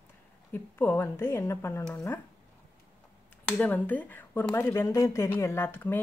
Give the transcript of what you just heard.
இப்போது வந்து என்ன பண்ணணும்னா, இதை வந்து ஒரு மாதிரி வெந்தயம் தெரியும் எல்லாத்துக்குமே.